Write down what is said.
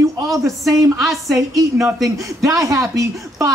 You all the same, I say eat nothing, die happy.